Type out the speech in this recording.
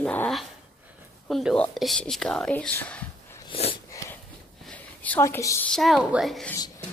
There. Wonder what this is, guys. It's like a cell, this.